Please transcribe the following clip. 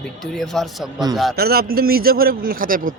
Victoria park, Chawkbazar. তাহলে তো আপনি তো মির্জাপুরে খাতায় পড়তেন।